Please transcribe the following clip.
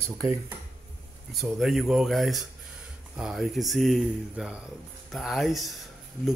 Okay, so there you go, guys. You can see the eyes look.